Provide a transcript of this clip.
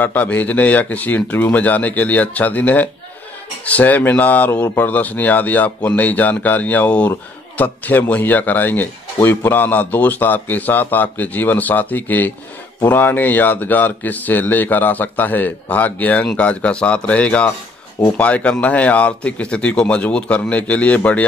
Data भेजने या किसी इंटरव्यू में जाने के लिए अच्छा दिन है। सेमिनार और प्रदर्शनी आदि आपको नई जानकारियां और तथ्य मुहैया कराएंगे। कोई पुराना दोस्त आपके साथ आपके जीवन साथी के पुराने यादगार किस्से लेकर आ सकता है। भाग्य अंक आज का साथ रहेगा। उपाय करना है आर्थिक स्थिति को मजबूत करने के लिए बढ़िया।